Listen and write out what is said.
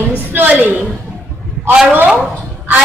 Slowly. R-O-I.